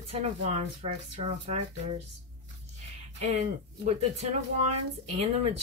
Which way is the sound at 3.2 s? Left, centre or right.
Right.